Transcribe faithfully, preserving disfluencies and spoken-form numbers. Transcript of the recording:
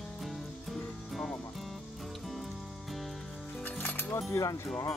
好好吗？要地蛋吃哈。